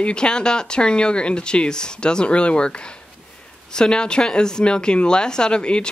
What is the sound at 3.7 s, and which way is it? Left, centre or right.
Speech, centre.